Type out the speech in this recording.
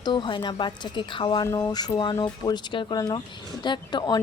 হয় না, বাচ্চাকে খাওয়ানো, শোয়ানো, পরিষ্কার করানো, এটা একটা।